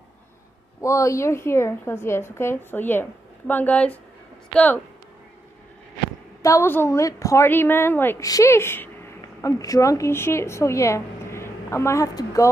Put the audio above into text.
Well, you're here, because yes, okay? So yeah. Come on, guys. Let's go. That was a lit party, man. Like, sheesh. I'm drunk and shit, so yeah. I might have to go.